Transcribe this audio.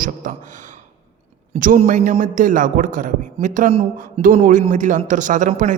शकता. जून महिन्यामध्ये लागवड करावी. मित्रांनो, दोन ओळींमधील अंतर साधारणपणे.